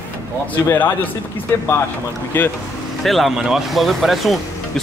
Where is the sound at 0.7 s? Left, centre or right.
Left.